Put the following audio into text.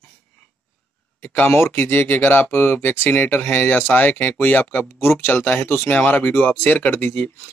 एक काम और कीजिए कि अगर आप वैक्सीनेटर हैं या सहायक हैं, कोई आपका ग्रुप चलता है तो उसमें हमारा वीडियो आप शेयर कर दीजिए।